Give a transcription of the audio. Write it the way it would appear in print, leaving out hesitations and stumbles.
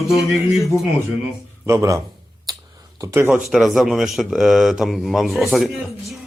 To niech mi pomoże, no. Dobra. To ty chodź teraz ze mną jeszcze, tam mam ostatnie.